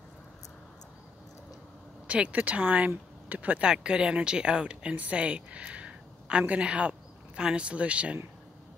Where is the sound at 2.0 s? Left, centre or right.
Right.